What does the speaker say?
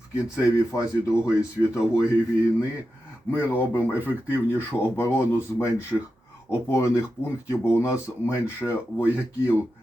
В кінцевій фазі Другої світової війни ми робимо ефективнішу оборону з менших опорних пунктів, бо у нас менше вояків.